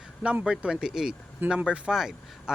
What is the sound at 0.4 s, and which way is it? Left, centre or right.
Speech, centre.